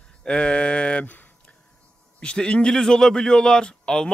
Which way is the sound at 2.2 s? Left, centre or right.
Centre.